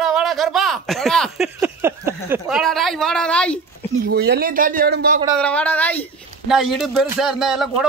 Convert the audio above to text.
வாடா கருப்பா, வாடா வாடா நாய், வாடா நாய். நீ எல்லையை தாண்டி எவனும் போகக்கூடாதுடா, வாடா நாய். நான் இடு பெருசா இருந்தா எல்லாம் கூட.